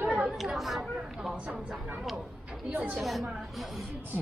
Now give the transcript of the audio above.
往上涨，然后你有钱吗？